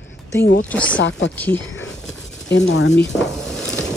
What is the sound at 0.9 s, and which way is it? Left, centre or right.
Speech, left.